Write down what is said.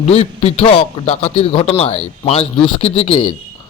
দুই পৃথক ডাকাতির ঘটনায় 5 দুষ্কৃতীকে।